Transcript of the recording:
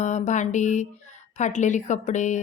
भांडी, फाटलेली कपडे.